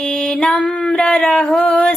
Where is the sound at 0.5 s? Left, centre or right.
Left.